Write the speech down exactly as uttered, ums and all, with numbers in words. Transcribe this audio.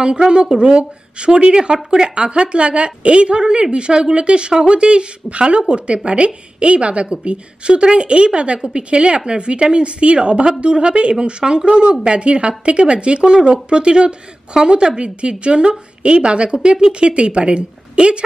সংক্রামক রোগ, শরীরে হট করে আঘাত লাগা, এই ধরনের বিষয়গুলোকে সহজেই ভালো করতে পারে এই বাঁধাকপি। সুতরাং এই বাঁধাকপি খেলে আপনার ভিটামিন সির অভাব দূর হবে এবং সংক্রামক ব্যাধির হাত থেকে বা যে কোনো রোগ প্রতিরোধ ক্ষমতা বৃদ্ধির জন্য এই বাঁধাকপি আপনি খেতেই পারেন। এছাড়া।